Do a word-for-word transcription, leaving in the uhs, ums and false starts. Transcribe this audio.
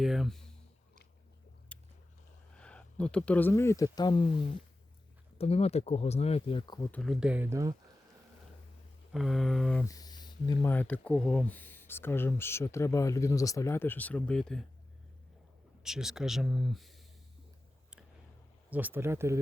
Ну, тобто, розумієте, там, там немає такого, знаєте, як от у людей, да? Е, немає такого, скажімо, що треба людину заставляти щось робити, чи, скажімо, заставляти людину.